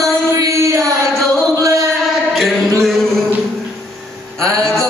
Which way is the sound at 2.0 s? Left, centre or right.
Centre.